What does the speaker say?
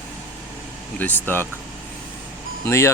Десь так. Ніяк.